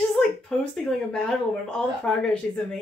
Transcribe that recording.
She's like posting like a mad woman of all the progress she's been making.